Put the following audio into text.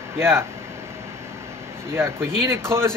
Yeah. So yeah, Quajida closing.